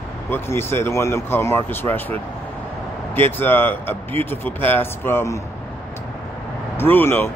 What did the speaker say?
What can you say? The one them called Marcus Rashford gets a beautiful pass from Bruno.